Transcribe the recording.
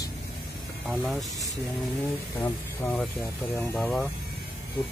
Panas yang ini dengan tulang radiator yang bawah.